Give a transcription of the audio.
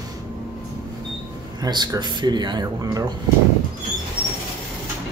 Nice graffiti on your window.